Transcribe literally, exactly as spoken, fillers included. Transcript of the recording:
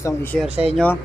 Gustong i-share sa inyo.